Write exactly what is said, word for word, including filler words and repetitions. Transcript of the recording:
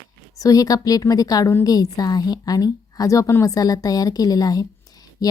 So हे एका प्लेटमध्ये काढून घ्यायचा आहे आणि हा जो आपण मसाला तयार केलेला आहे.